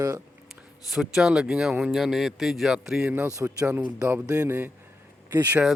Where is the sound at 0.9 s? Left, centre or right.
Centre.